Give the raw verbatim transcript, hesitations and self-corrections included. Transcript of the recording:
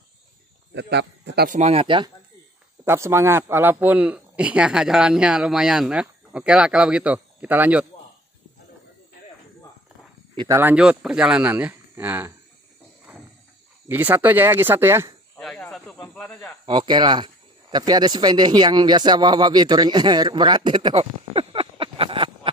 Tetap tetap semangat ya. Tetap semangat walaupun ya jalannya lumayan ya. Oke lah kalau begitu, kita lanjut. Kita lanjut perjalanan ya. Nah. Gigi satu aja ya, gigi satu ya. Ya, gigi satu pelan-pelan aja. Oke lah. Tapi ada si pendek yang biasa bawa babi itu berat itu.